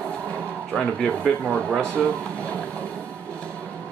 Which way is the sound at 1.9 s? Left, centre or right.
Centre.